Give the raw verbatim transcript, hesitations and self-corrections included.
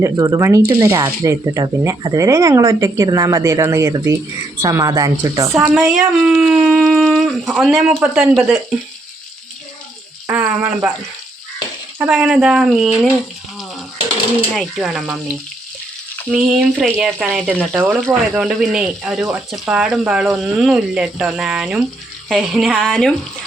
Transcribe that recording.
ഡുഡുമണിയിട്ടൊന്ന് രാത്രി എത്തിട്ടോ. പിന്നെ അതുവരെ ഞങ്ങൾ ഒറ്റയ്ക്ക് ഇരുന്നാൽ മതിയല്ലോ എന്ന് കരുതി സമാധാനിച്ചിട്ടോ. സമയം ഒന്നേ മുപ്പത്തൊൻപത്. ആ വളമ്പ. അപ്പം അങ്ങനെ ഇതാ മീൻ മീനായിട്ട് വേണം മമ്മി. മീൻ ഫ്രൈ ആക്കാനായിട്ട് നിന്നിട്ടോ. ഓള് പോയതുകൊണ്ട് പിന്നെ ഒരു ഒച്ചപ്പാടും പാടും ഒന്നുമില്ല കേട്ടോ. ഞാനും ഞാനും.